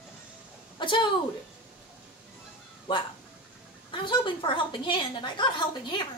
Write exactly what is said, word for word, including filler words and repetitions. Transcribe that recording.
A toad! Wow. I was hoping for a helping hand, and I got a helping hammer.